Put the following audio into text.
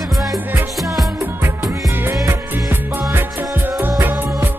Civilization created by Jah.